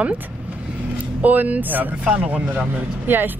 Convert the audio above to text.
Und ja, wir fahren eine Runde damit. Ja, ich